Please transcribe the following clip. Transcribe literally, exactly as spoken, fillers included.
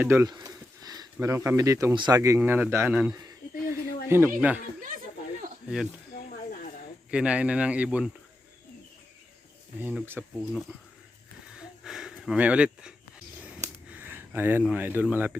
Idol, meron kami ditong saging na nadaanan. Ito yung ginawa Hinog na. Ayun. Kinain na ng ibon. Hinog sa puno. Mamaya ulit. Ayan mga idol, malapit.